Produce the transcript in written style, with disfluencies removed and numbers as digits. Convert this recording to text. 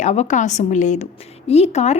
అవకాశము లేదు. ఈ.